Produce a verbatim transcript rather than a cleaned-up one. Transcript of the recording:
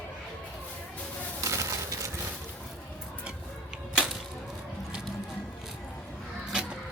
(no speech)